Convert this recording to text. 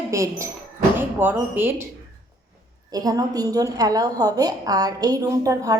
Bed, অনেক বড় bed, এখানেও তিনজন অ্যালাউ হবে। আর এই রুমটার ভাড়া।